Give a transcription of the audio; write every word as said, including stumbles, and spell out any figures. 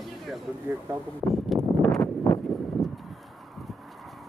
Jakbym biegł.